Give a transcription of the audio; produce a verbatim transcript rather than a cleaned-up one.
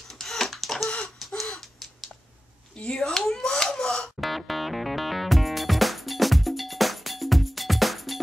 Yo, mama!